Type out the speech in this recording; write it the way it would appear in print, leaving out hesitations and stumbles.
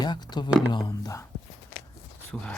Jak to wygląda? Słuchaj.